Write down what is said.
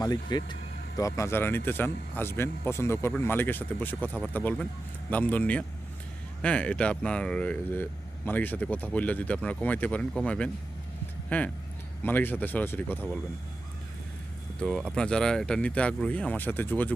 মালিক rate. তো আপনারা যারা নিতে চান আসবেন, পছন্দ করবেন, মালিকের সাথে বসে কথাবার্তা বলবেন দাম দর নিয়ে। হ্যাঁ, এটা আপনার যে মালিকের সাথে কথা বললে যদি আপনারা কমাইতে পারেন কমাবেন। হ্যাঁ, মালিকের সাথে সরাসরি কথা বলবেন। তো আপনারা যারা এটা নিতে আগ্রহী আমার সাথে যোগাযোগ।